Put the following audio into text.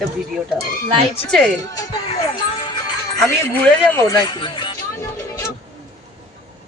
ভিডিওটা লাইট। আমি ঘুরে যাব নাকি?